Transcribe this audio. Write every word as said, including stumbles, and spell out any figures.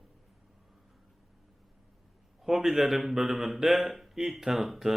Hobilerim bölümünde ilk tanıttığım.